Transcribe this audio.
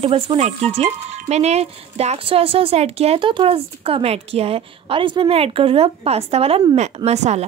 Table spoon add कीजिए। मैंने dark soya sauce add किया है तो थोड़ा कम ऐड किया है। और इसमें मैं ऐड कर रही हूँ पास्ता वाला मसाला।